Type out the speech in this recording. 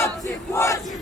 Хочуть.